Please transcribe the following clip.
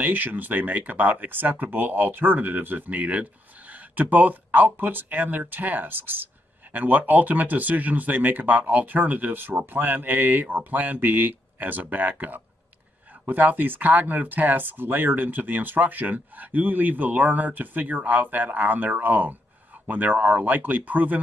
They make about acceptable alternatives if needed, to both outputs and their tasks, and what ultimate decisions they make about alternatives for Plan A or Plan B as a backup. Without these cognitive tasks layered into the instruction, you leave the learner to figure out that on their own, when there are likely proven